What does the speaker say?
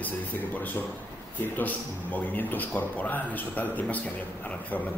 Se dice que por eso ciertos movimientos corporales o tal, temas que habían analizado.